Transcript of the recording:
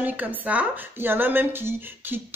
Comme ça. Il y en a même qui